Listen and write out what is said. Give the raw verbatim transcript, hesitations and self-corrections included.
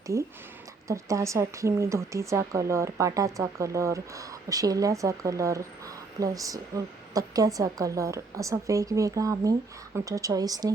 तर त्यासाठी मी धोतीचा colour, पाटाचा colour, शेल्याचा colour, plus तक्क्याचा colour असा वेगवेगळा आम्ही आमच्या चॉईसने.